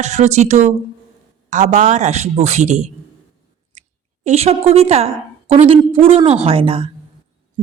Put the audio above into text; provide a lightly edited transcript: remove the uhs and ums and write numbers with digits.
রচিত আবার আসিব ফিরে। এইসব কবিতা কোনোদিন পুরনো হয় না।